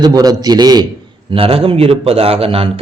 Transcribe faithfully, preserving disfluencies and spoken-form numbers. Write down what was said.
புறத்திலே நரகம் இருப்பதாக நான்.